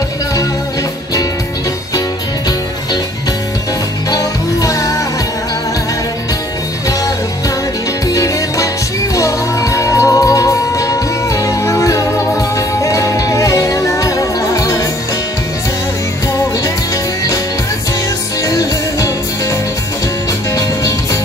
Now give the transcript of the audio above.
Night. Oh, I got a funny feeling when she walked in the room, and I was very cold and ended my sister.